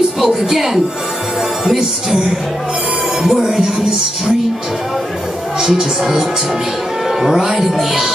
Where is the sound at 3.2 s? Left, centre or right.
Centre.